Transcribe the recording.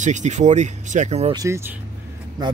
60/40, second row seats. Not